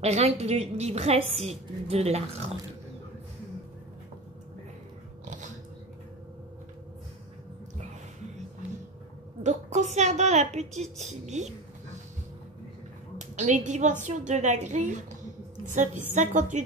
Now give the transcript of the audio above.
Rien que le livret, c'est de l'art. Donc, concernant la petite Chibi, les dimensions de la grille, ça fait 58.